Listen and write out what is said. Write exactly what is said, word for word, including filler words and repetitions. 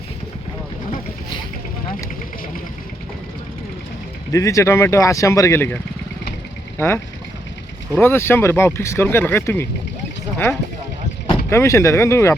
दीदीचे tomato आज शंभर गेले का? हां, रोजच शंभर भाव फिक्स करून घेतला काय तुम्ही? हां, कमिशन द्या का तुम्ही?